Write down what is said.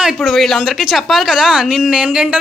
ఇప్పుడు వీళ్ళందరికీ చెప్పాలి కదా, నిన్ను నేను గంట.